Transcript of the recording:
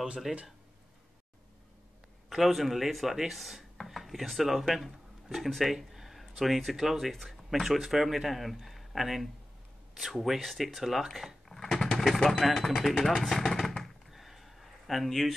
Close the lid. Closing the lid like this, you can still open, as you can see. So we need to close it, make sure it's firmly down, and then twist it to lock. It's locked now, completely locked. And use